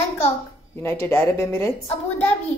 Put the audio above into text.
Bangkok. United Arab Emirates. Abu Dhabi.